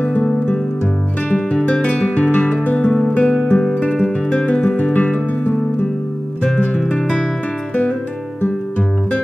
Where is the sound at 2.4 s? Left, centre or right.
Left.